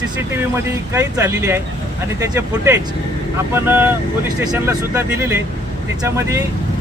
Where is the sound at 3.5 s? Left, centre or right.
Centre.